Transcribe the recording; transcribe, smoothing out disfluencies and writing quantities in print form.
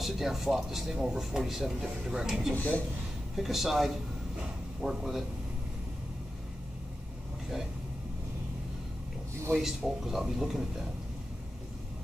Sit there and flop this thing over 47 different directions, okay? Pick a side, work with it. Okay? Don't be wasteful, because I'll be looking at that.